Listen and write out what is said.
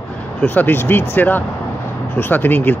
Sono stato in Svizzera, sono stato in Inghilterra.